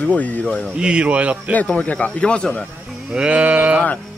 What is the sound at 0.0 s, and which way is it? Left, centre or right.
Speech, left.